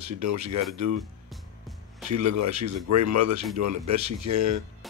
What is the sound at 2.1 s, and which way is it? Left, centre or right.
Speech, right.